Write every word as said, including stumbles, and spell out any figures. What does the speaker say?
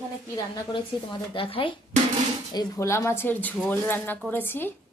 এখানে কি রান্না করেছি তোমাদের দেখাই। এই ভোলা মাছের ঝোল রান্না করেছি।